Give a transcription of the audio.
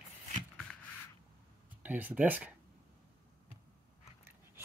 Here's the disc.